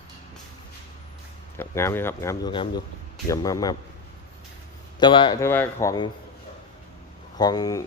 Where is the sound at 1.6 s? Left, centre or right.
Centre.